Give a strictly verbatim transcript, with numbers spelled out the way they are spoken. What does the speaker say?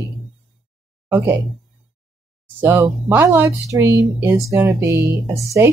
Okay, so my live stream is gonna be a safe